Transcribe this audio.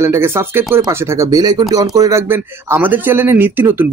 চ্যানেলটাকে সাবস্ক্রাইব করে পাশে থাকা বেল আইকনটি অন করে রাখবেন। আমাদের চ্যানেলে নিত্য নতুন।